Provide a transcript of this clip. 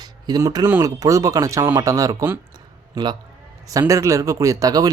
இது முற்றிலும் உங்களுக்கு பொழுதுபோக்கான சேனல் மட்டும்தான் இருக்கும், ஓகேங்களா? சன் டைரக்டில் இருக்கக்கூடிய தகவல்.